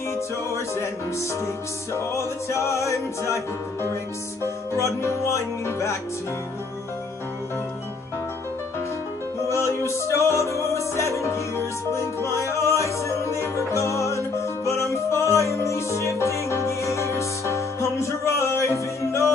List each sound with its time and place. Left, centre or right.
0.1 s music: left
9.5 s music: left